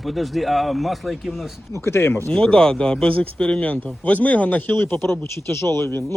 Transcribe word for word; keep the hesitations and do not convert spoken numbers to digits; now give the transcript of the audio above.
Подожди, а масло яке в нас? Ну, КТМовське. Ну да, да, без експериментів. Возьми його, нахили, попробуй, чи тяжелый він. Ну,